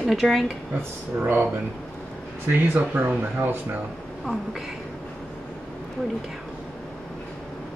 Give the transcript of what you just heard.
A drink? That's a robin. See, he's up there on the house now. Oh, okay. Where'd he go?